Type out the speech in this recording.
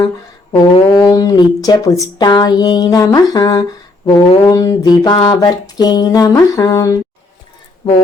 ఓం నిత్యపుష్టాయై నమః. ఓం విభావర్త్యై నమః.